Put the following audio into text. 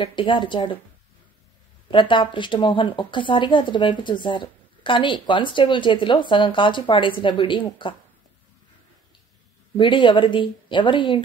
గట్టిగా అరిచాడు. ప్రతాప్, కృష్ణమోహన్ ఒక్కసారిగా అతడి వైపు చూశారు. కానీ కానిస్టేబుల్ చేతిలో సగం కాల్చి పాడేసిన బిడి ముక్క. బిడి ఎవరిది? ఎవరి?